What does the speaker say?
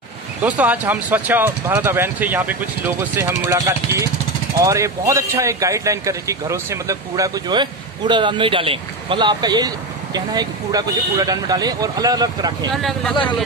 दोस्तों आज हम स्वच्छ भारत अभियान से यहाँ पे कुछ लोगों से हम मुलाकात की और ये बहुत अच्छा एक गाइडलाइन कर रही कि घरों से मतलब कूड़ा को जो है कूड़ादान में ही डालें। मतलब आपका ये कहना है कि कूड़ा को जो कूड़ादान में डालें और अलग अलग रखें। अलग अलग।